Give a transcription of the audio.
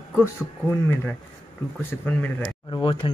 को सुकून मिल रहा है, रूह को सुकून मिल रहा है। और वो ठंडी।